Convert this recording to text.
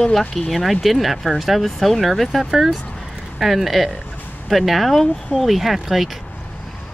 Lucky, and I didn't at first. I was so nervous at first, but now, holy heck, like,